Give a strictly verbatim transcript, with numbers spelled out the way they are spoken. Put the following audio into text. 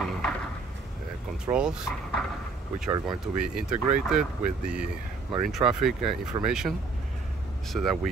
Uh, controls, which are going to be integrated with the marine traffic uh, information so that we